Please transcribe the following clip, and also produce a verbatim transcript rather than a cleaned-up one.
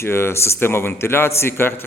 Е, Система вентиляції, карта.